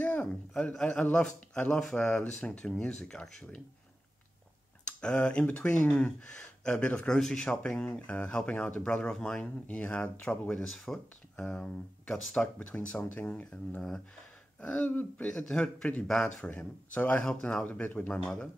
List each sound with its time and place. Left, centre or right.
0.0 s a sound: centre
0.7 s speech: centre
4.8 s speech: centre
16.4 s speech: left